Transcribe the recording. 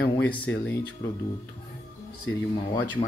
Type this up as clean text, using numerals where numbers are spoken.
É um excelente produto. Seria uma ótima